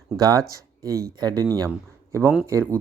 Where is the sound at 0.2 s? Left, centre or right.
Right.